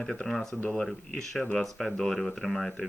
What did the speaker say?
13 доларів і ще 25 доларів отримаєте.